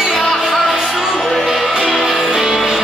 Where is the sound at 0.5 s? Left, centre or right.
Centre.